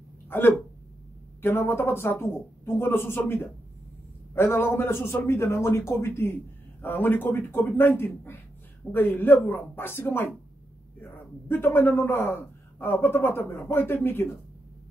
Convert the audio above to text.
A levu. Kena vatavata sa tu qo, tu qo na social media. Raica lako mai na social media na gauna ni COVID-19. Qai levu ra basika mai. Era biuta mai na nodra vatavata me ra vakaitavi mai kina.